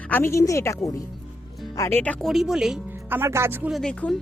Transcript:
আমি কিন্তু এটা করি, আর এটা করি বলেই আমার গাছগুলো দেখুন।